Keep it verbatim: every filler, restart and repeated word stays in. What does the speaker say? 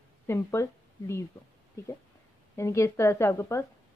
Simple leaves हो, ठीक है। यानी कि इस तरह से आपके पास।